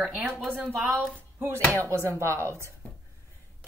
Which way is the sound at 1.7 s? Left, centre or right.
Right.